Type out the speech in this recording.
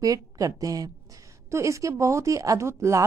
करते हैं। तो इसके बहुत ही अद्भुत लाभ।